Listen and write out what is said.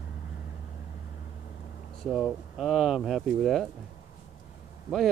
So I'm happy with that. Might